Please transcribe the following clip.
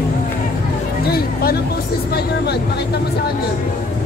Jay, paano post si Spider-Man? Pakita mo sa kanya.